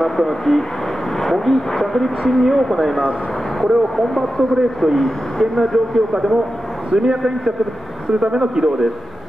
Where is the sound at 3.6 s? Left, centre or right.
Centre.